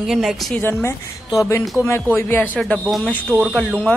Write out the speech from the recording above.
Next season में। तो अब इनको मैं कोई भी ऐसे डब्बों में स्टोर कर लूँगा।